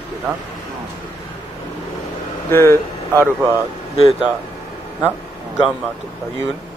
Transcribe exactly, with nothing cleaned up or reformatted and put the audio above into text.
てな。でアルファ、ベータな、ガンマとかいう。